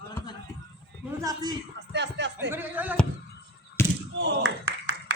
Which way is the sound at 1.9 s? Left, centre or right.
Right.